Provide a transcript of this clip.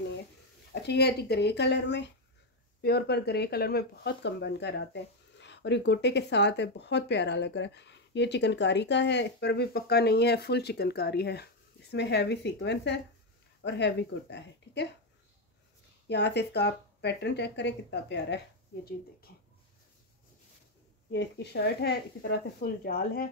नहीं है। अच्छा, ये है जी ग्रे कलर में, प्योर पर ग्रे कलर में बहुत कम बनकर आते हैं और ये गोटे के साथ है, बहुत प्यारा लग रहा है। ये चिकनकारी का है, इस पर भी पक्का नहीं है, फुल चिकनकारी है। इसमें हैवी सीक्वेंस है और हैवी गोटा है, ठीक है। यहाँ से इसका आप पैटर्न चेक करें कितना प्यारा है, ये चीज़ देखें। ये इसकी शर्ट है, इसी तरह से फुल जाल है।